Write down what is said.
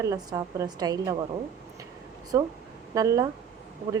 சாப்பிட்ற ஸ்டைலில் வரும். ஸோ நல்லா ஒரு.